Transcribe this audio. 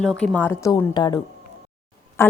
లోకి మారుతూ ఉంటాడు.